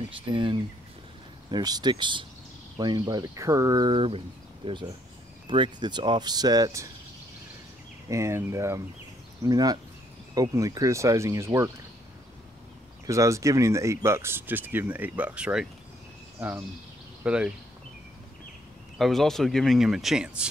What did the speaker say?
Mixed in. There's sticks laying by the curb, and there's a brick that's offset. And I mean, not openly criticizing his work, because I was giving him the $8 just to give him the $8, right? But I was also giving him a chance.